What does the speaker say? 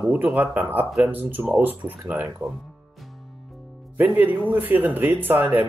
Motorrad beim Abbremsen zum Auspuffknallen kommt. Wenn wir die ungefähren Drehzahlen der